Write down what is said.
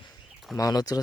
Manochura.